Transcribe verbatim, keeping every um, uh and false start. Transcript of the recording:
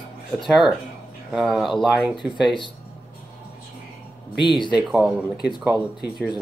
A terror, uh, a lying, two-faced bees, they call them. The kids call the teachers.